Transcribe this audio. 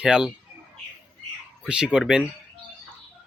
খেয়াল খুশি করবেন।